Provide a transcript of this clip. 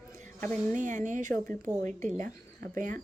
അപ്പോൾ ഇന്ന് ഞാൻ ഷോപ്പിൽ പോയിട്ടില്ല. അപ്പോൾ ഞാൻ